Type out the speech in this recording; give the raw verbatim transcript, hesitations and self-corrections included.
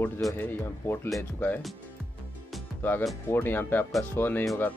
Port जो है यहाँ पोर्ट ले चुका है। तो अगर पोर्ट यहाँ पे आपका शो नहीं होगा।